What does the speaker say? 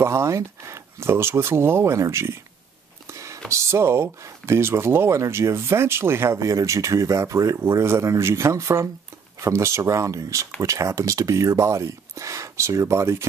behind? Those with low energy. So these with low energy eventually have the energy to evaporate. Where does that energy come from? From the surroundings, which happens to be your body. So your body can